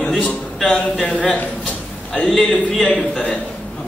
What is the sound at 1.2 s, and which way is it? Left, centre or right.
Speech, left.